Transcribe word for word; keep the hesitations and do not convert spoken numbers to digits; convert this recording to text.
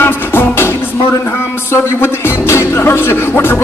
All I'm thinking is murder and how I'ma serve you with the intent to hurt you. Working.